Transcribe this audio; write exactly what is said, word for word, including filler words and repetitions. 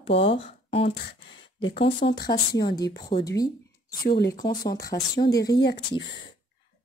Rapport entre les concentrations des produits sur les concentrations des réactifs.